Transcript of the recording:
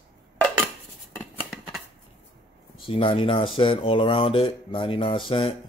See 99 cent all around it, 99 cent.